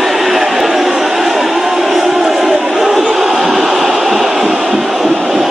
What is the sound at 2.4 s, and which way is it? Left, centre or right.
Crowd, right.